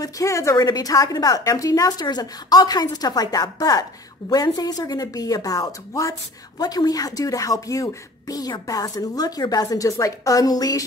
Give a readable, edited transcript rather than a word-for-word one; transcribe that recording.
With kids, and we're going to be talking about empty nesters and all kinds of stuff like that. But Wednesdays are going to be about what can we do to help you be your best and look your best and just like unleash.